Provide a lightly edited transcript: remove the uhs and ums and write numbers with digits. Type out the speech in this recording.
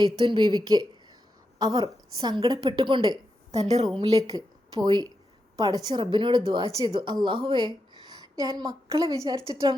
സൈത്തൂൻ ബീവിക്ക്. അവർ സങ്കടപ്പെട്ടുകൊണ്ട് തന്റെ റൂമിലേക്ക് പോയി. പടച്ച റബ്ബിനോട് ദുആ ചെയ്തു, അള്ളാഹുവേ, ഞാൻ മക്കളെ വിചാരിച്ചിട്ടാണ്.